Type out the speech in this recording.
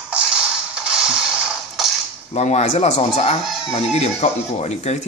Loa ngoài rất là giòn giã, là những cái điểm cộng của những cái.